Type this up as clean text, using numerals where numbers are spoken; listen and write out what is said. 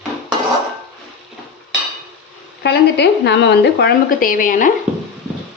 கலந்துட்டு நாம் வந்து குழம்புக்கு தேவையான